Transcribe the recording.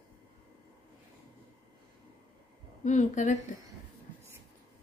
Correct.